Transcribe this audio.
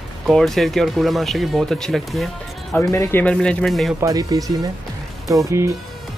Corsair की और cooler master की बहुत अच्छी लगती हैं। अभी मेरे केबल मैनेजमेंट नहीं हो पा रही पीसी में, तो कि।